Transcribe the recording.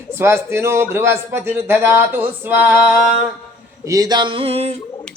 స్వస్తి నో బృహస్పతిర్దదాతు స్వాహా. ఇదం.